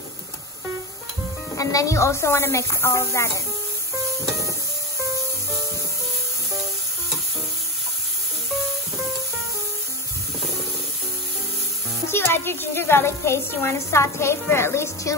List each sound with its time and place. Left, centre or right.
1.6 s a woman's voice: left
12.1 s a woman's voice: left